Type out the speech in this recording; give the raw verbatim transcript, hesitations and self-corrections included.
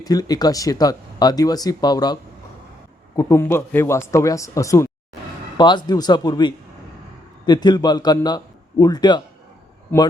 येथील एका शेतात आदिवासी पावरा कुटुंब हे वास्तव्यास असून पाच दिवसापूर्वी तेथील बालकांना उलट्या.